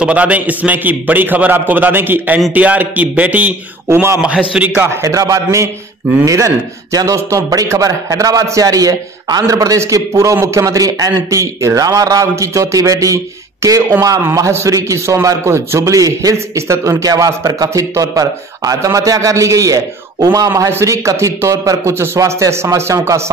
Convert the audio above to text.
तो बता दें इसमें की बड़ी खबर आपको बता दें कि एनटीआर की बेटी उमा माहेश्वरी का हैदराबाद में निधन। जहां दोस्तों बड़ी खबर हैदराबाद से आ रही है। आंध्र प्रदेश के पूर्व मुख्यमंत्री एनटी रामाराव की चौथी बेटी के उमा माहेश्वरी की सोमवार को जुबली हिल्स स्थित उनके आवास पर कथित तौर पर आत्महत्या कर ली गई है। उमा माहेश्वरी कथित तौर पर कुछ स्वास्थ्य समस्याओं का